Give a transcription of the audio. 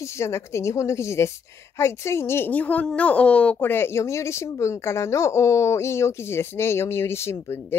記事じゃなくて日本の記事です。はい、ついに日本の、これ、読売新聞からの引用記事ですね。読売新聞で。